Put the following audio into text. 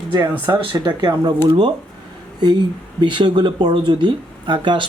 যে অ্যান্সার সেটাকে আমরা বলবো, এই বিষয়গুলো পড়ো যদি, আকাশ।